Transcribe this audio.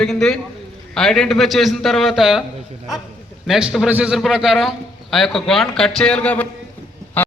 జరిగింది. ఐడెంటిఫై చేసిన తర్వాత నెక్స్ట్ ప్రొసీజర్ ప్రకారం ఆ యొక్క గోడను కట్ చేయాలి కాబట్టి.